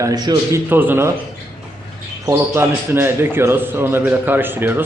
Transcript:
Yani şu bit tozunu polupların üstüne döküyoruz. Onu da böyle karıştırıyoruz.